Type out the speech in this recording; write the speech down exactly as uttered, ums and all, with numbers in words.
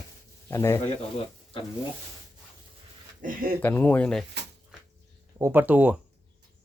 อันไหน ก็เรียกเอาลวดกันงู กันงูยังไงโอประตู